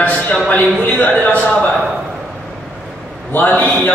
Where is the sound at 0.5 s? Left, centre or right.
Left.